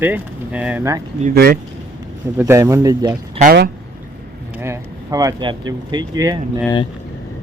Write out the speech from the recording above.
ને નાખી દીધું એ બધા મંડી ગયા ખાવા. ને 4:15 જેવું થઈ ગયું છે અને.